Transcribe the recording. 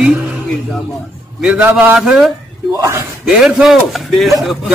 Mirza Abbas. Mirza Abbas. 150۔ 150۔